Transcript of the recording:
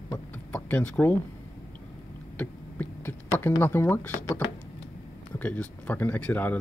What the fucking scroll? The fucking nothing works? What the? Okay, just fucking exit out of